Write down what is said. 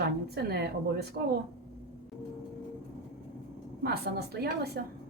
Це не обов'язково. Маса настоялася.